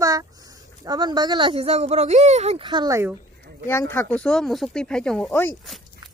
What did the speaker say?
Ba aboni bagui lasijago borok hang kharlaio. Yang thakuso musuk tui phai tongo oi.